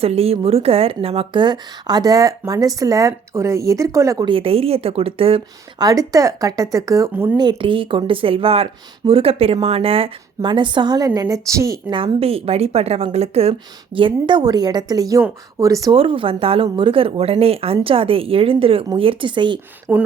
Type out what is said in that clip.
சொல்லி முருகர் நமக்கு அதை மனசில் ஒரு எதிர்கொள்ளக்கூடிய தைரியத்தை கொடுத்து அடுத்த கட்டத்துக்கு முன்னேற்றி கொண்டு செல்வார். முருகப்பெருமான மனசால நினச்சி நம்பி வழிபடுறவங்களுக்கு எந்த ஒரு இடத்துலையும் ஒரு சோர்வு வந்தாலும் முருகர் உடனே அஞ்சாதே, எழுந்திரு, முயற்சி செய், உன்